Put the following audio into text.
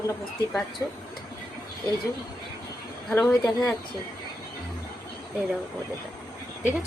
তোমরা বুঝতেই পারছো। এই যে ভালোভাবে দেখা যাচ্ছে, এই দেখো পর্দাটা দেখেছো?